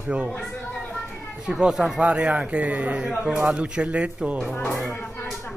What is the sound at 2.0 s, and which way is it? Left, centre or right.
A man's voice, right.